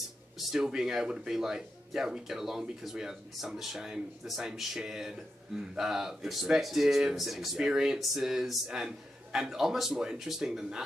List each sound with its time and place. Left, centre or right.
0.5 s speech: centre